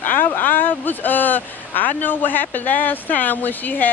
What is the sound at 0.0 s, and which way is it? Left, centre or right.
Speech, left.